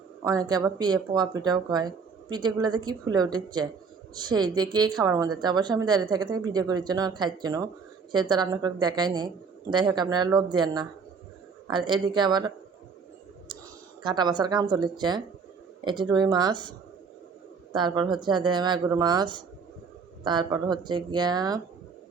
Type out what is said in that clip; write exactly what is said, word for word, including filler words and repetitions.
অনেকে আবার পিয়ে পোয়া পিঠাও কয়। পিঠেগুলোতে কি ফুলে উঠেছে সেই দেখেই খাবার মধ্যে। অবশ্য আমি দাঁড়িয়ে থেকে থেকে ভিডিও করিচ্ছি না আর খাইচ্ছি না, সে তো আর আপনাকে দেখাইনি। যাই হোক, আপনারা লোভ দেন না। আর এদিকে আবার কাটা বাছার কাম চলিচ্ছে। এটি রুই মাছ, তারপর হচ্ছে মাগুর মাছ, তারপর হচ্ছে গিয়া।